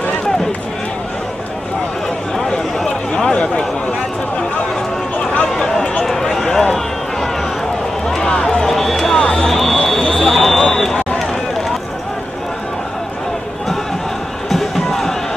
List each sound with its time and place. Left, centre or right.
2.8 s a sound: centre
6.0 s run: centre
8.3 s run: centre
8.6 s run: centre
9.3 s a sound: centre
10.7 s run: centre
14.5 s music: centre